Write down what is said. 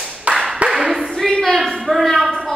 When the street lamps burn out.